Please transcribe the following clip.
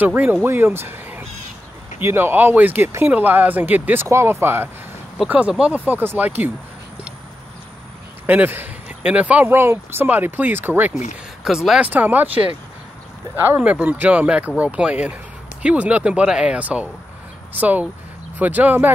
Serena Williams, you know, always get penalized and get disqualified because of motherfuckers like you. And if I'm wrong, somebody please correct me. Because last time I checked, I remember John McEnroe playing. He was nothing but an asshole. So for John